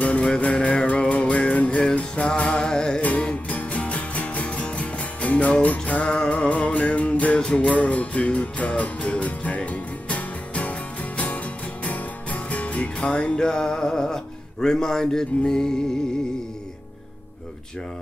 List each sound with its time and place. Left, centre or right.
0.4 s music: left
2.6 s music: centre
3.0 s music: left
6.0 s music: left
6.3 s music: left
7.3 s music: left